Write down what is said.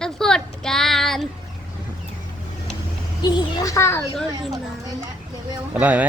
พูดการ กินข้าวก็กินน้ำ อร่อยไหม?